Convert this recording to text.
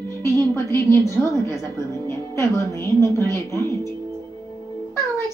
Їм потрібні бджоли для запилення, та вони не прилітають. Але